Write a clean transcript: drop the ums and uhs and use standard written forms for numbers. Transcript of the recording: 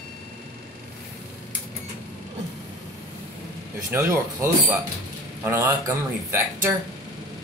There's no door close button on a Montgomery Vector?